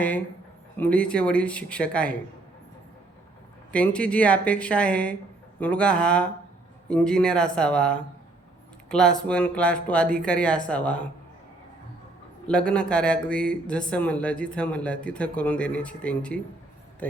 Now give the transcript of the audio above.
आहे. मुलीचे वडील शिक्षक आहे. त्यांची जी अपेक्षा आहे, मुलगा हा इंजिनियर असावा, क्लास 1, क्लास 2 अधिकारी असावा. लग्न कार्य अगदी जसं म्हणलं, जिथं म्हणलं तिथं करून देण्याची त्यांची.